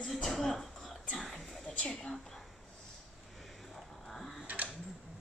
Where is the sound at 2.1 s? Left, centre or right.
Centre.